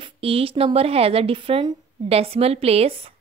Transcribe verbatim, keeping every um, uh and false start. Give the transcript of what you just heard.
If each number has a different decimal place,